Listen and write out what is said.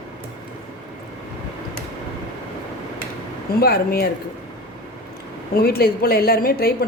ரொம்ப அருமையாக இருக்குது. உங்கள் வீட்டில் இது போல் எல்லாருமே ட்ரை பண்ண.